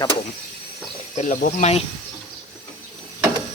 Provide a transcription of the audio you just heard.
ครับผม เป็นระบบใหม่